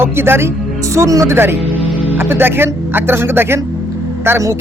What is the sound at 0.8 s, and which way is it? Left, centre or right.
Speech, right.